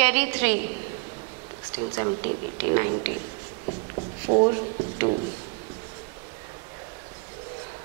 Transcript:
Carry 3, 16, 17, 18, 19, 4, 2.